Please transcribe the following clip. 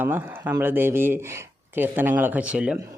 നമ്മൾ ദേവീ കീർത്തനങ്ങളൊക്കെ ചൊല്ലും.